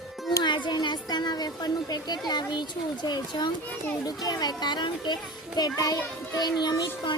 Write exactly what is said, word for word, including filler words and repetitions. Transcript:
હું આજે નાસ્તામાં વેફરનું પેકેટ લાવી છું, જે જંક ફૂડ કહેવાય, કારણ કે તે ટાઈ તે નિયમિતપણે.